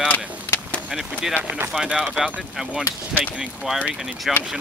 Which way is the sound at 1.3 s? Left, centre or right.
Right.